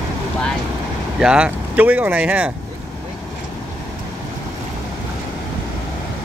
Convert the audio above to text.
Dạ, chú biết con này ha.